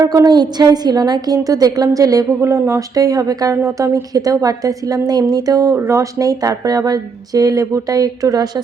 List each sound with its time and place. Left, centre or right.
0.3 s speech: right
2.4 s a sound: right
2.9 s speech: right
3.5 s a woman's voice: right
4.1 s speech: right
5.7 s speech: right